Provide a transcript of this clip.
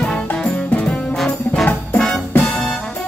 (no speech)